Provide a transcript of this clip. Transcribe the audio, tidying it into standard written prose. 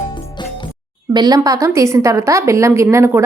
బెల్లం పాకం తీసిన తర్వాత బెల్లం గిన్నెను కూడా